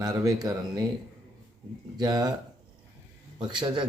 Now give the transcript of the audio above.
नार्वेकरांनी ज्या पक्षाच्या.